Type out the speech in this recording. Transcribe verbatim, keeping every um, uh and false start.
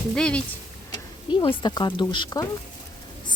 дев'ять. І ось така дошка.